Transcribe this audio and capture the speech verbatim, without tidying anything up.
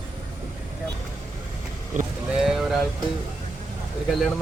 പിന്നെ ഒരാൾക്ക് ഒരു കല്യാണം.